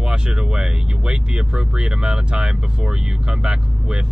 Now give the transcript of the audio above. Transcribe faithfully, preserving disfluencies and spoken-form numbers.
Wash it away. You wait the appropriate amount of time before you come back with.